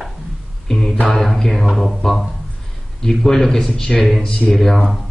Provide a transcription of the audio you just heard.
in Italia, anche in Europa, di quello che succede in Siria.